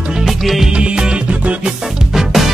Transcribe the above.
Liggéey du ko gis.